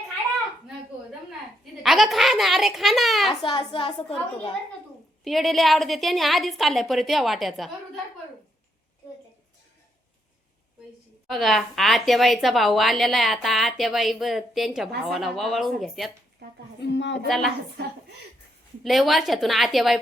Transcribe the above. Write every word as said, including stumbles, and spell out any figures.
नको दम ना तिथे. अगं खा ना, अरे खा ना. असं असं असं करतो का? पेढे लय आवडते, त्याने आधीच खाल्लाय परत या वाट्याचा. परू धर परू. पैसे. बघा, आत्याबाईचा भाऊ आलेला आहे आता. आत्याबाई ब- त्यांच्या भावाला ववाळून घेत्यात. चला, लय वर्षातून आत्याबाई.